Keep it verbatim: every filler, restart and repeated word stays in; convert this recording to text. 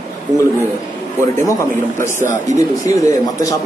உங்களுக்கு ஒரு டெமோ காமிக்கிறோம். ப்ளஸ் இது இப்போ சீவுது மற்ற ஷாப்.